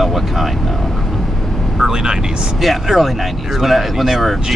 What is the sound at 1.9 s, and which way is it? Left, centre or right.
Speech, centre.